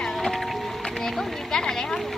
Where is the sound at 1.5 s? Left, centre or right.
Centre.